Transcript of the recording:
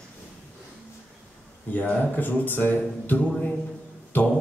Я кажу, це другий том.